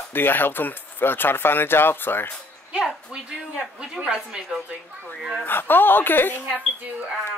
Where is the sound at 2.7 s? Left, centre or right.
Centre.